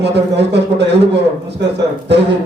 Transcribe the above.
ಮಾತಾಡೋಕೆ ಅವಕಾಶ ಕೊಟ್ಟ ಎಲ್ರಿಗೂ ನಮಸ್ಕಾರ ಸರ್. ಜೈ ಹಿಂದ್.